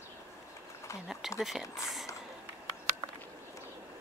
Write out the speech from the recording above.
And up to the fence.